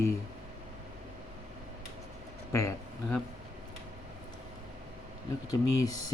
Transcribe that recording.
8 นะครับ แล้วก็จะมี